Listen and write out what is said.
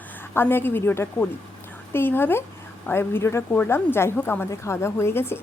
আমি আগে ভিডিওটা করি। তো এইভাবে ভিডিওটা করলাম। যাই হোক, আমাদের খাওয়া দাওয়া হয়ে গেছে।